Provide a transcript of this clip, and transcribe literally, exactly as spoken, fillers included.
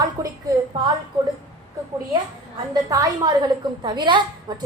குடிக்கு பால் கொடுக்கக்கூடிய அந்த தாய்மார்களுக்கும் தவிர மற்ற.